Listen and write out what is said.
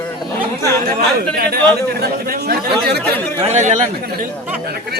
నాగరాజు వెళ్ళండి.